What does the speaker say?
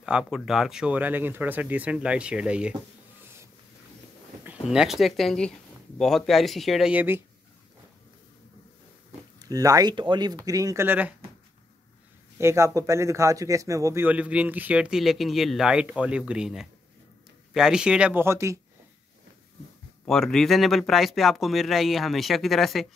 आपको dark show हो रहा है, लेकिन थोड़ा सा decent light shade है ये। नेक्स्ट देखते हैं जी, बहुत प्यारी सी शेड है ये भी, light olive green colour है। एक आपको पहले दिखा चुके हैं इसमें, वो भी ऑलिव ग्रीन की शेड थी, लेकिन ये light olive green है। प्यारी शेड है बहुत ही, और रीज़नेबल प्राइस पे आपको मिल रहा है ये हमेशा की तरह से।